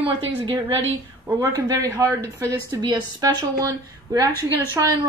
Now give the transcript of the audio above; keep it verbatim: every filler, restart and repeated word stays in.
More things to get ready. We're working very hard for this to be a special one. We're actually gonna try and